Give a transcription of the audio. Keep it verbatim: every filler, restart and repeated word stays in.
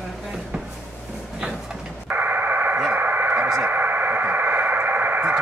Yeah. Yeah, that was it. Okay.